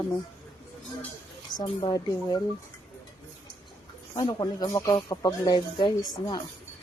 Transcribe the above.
Ano, somebody will. Ano kung hindi ka makakapag-live, guys, na.